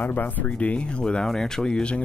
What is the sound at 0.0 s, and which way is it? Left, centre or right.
Speech, left.